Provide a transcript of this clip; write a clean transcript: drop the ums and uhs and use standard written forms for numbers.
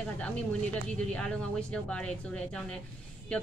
ခါကျ အမေမွေးနေ့အတွက် ပြည်သူတွေအားလုံးက wish လုပ်ပါတယ်ဆိုတဲ့အကြောင်းနဲ့ ပြော